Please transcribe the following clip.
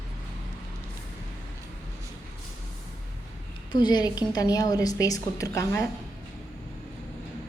பூஜை அறைக்குன்னு தனியாக ஒரு ஸ்பேஸ் கொடுத்துருக்காங்க.